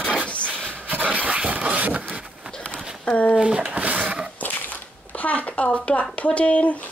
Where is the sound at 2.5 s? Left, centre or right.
Centre.